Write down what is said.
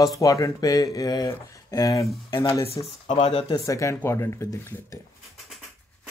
First quadrant पे analysis. अब आ जाते हैं सेकेंड क्वाड्रेंट पे, देख लेते हैं।